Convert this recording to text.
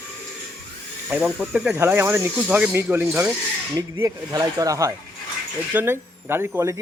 এবং প্রত্যেকটা ঝালাই আমাদের নিখুঁতভাবে মিগ রোলিংভাবে মিগ দিয়ে ঝালাই করা হয়। এর জন্যই গাড়ির কোয়ালিটি।